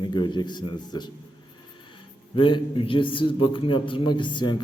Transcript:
Göreceksinizdir. Ve ücretsiz bakım yaptırmak isteyen